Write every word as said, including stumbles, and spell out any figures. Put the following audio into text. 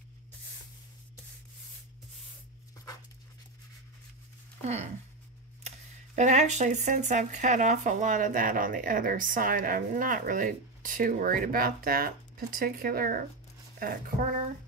Hmm. But actually, since I've cut off a lot of that on the other side, I'm not really too worried about that particular uh, corner.